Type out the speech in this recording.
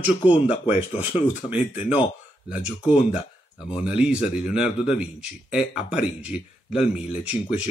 Gioconda questo? Assolutamente no. La Gioconda, la Mona Lisa di Leonardo da Vinci, è a Parigi dal 1500.